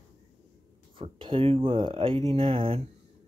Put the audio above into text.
For $2.89.